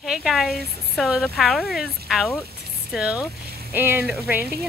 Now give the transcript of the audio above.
Hey guys, so the power is out still, and Randy